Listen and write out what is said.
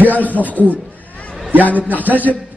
في 1000 مفقود. يعني بنحتسب.